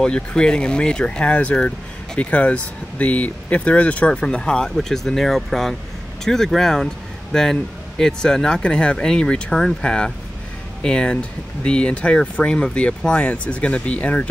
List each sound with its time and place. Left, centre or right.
0.0 s speech: centre